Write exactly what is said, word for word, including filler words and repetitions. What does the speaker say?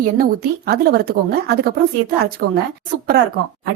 எண்ணெய் ஊத்தி அதுல வறுத்துக்கோங்க. அதுக்கப்புறம் சேர்த்து அரைச்சுக்கோங்க. சூப்பரா இருக்கும்.